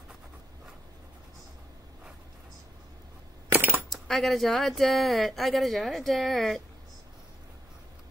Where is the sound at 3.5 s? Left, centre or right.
Right.